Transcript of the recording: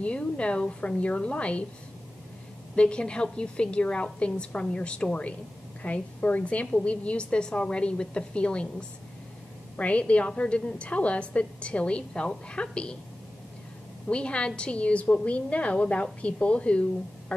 You know from your life that can help you figure out things from your story. Okay, for example, we've used this already with the feelings, right? The author didn't tell us that Tilly felt happy. We had to use what we know about people who are